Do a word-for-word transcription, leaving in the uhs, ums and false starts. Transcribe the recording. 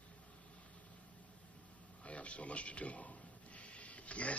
I have so much to do. Yes.